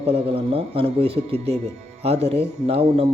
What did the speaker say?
ಫಲಗಳನ್ನು ಅನುಭವಿಸುತ್ತಿದ್ದೇವೆ. ಆದರೆ ನಾವು ನಮ್ಮ.